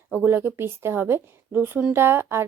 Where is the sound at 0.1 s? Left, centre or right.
Right.